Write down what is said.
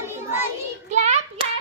Clap.